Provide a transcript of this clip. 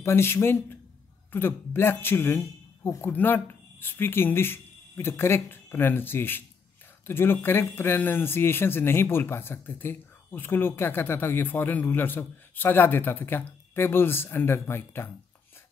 Punishment to the black children who could not speak English with correct pronunciation. तो जो लोग correct pronunciation से नहीं बोल पा सकते थे उसको लोग क्या कहता था, ये फॉरेन रूलर सब सजा देता था क्या, pebbles under my tongue.